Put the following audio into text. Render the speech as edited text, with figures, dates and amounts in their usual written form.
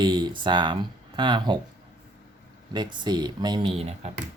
4 3 5 6 เลข 4 ไม่มีนะครับ